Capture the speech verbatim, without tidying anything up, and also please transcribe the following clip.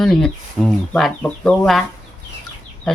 นี่ อืม บาดบักโตว่า